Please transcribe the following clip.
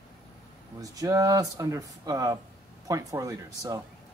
Was just under 0.4 liters. So